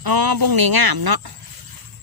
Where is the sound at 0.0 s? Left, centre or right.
Right.